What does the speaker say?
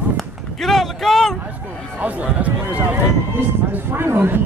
Get out, Lakari! This is the final heat.